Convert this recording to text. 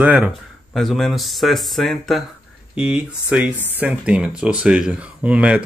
Zero, mais ou menos 66 centímetros, ou seja, 1,60